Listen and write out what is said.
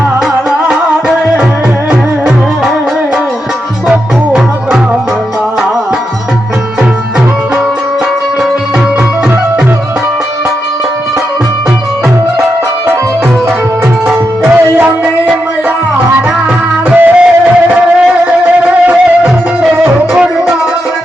રે ગોકુળ ગામના. એ અમે મયારા રે ગોકુળ.